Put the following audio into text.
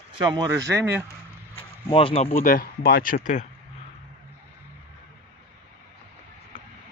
В цьому режимі можна буде бачити.